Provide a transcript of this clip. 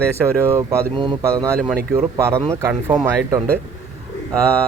ഏകദേശം ഒരു 13-14 മണിക്കൂർ പറന്ന് കൺഫേം ആയിട്ടുണ്ട്.